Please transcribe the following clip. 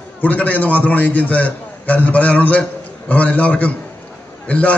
കൊടുക്കട്ടെ എന്ന് മാത്രമാണ് എനിക്ക് ഇന്നത്തെ കാര്യത്തിൽ പറയാനുള്ളത്. ഭഗവാൻ എല്ലാവർക്കും എല്ലാ.